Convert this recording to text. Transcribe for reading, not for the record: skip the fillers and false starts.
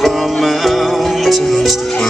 Are mountains to climb.